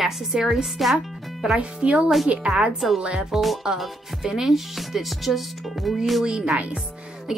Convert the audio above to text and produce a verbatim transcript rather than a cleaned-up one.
Necessary step, but I feel like it adds a level of finish that's just really nice. Like,